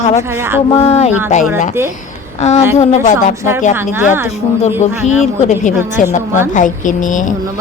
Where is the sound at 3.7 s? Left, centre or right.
Centre.